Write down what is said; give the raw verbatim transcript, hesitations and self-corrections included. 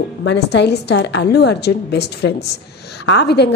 మన stylish star Allu Arjun best friends. ఆ విధంగా.